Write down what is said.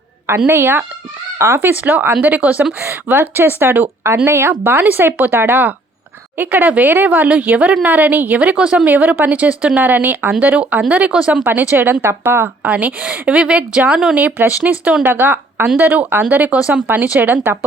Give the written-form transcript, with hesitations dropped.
అన్నయ్య ఆఫీస్లో అందరి కోసం వర్క్ చేస్తాడు, అన్నయ్య బానిసైపోతాడా? ఇక్కడ వేరే వాళ్ళు ఎవరున్నారని, ఎవరి కోసం ఎవరు పని చేస్తున్నారని అందరూ అందరి కోసం పని చేయడం తప్ప అని వివేక్ జానుని ప్రశ్నిస్తుండగా అందరూ అందరి కోసం పని చేయడం తప్పు.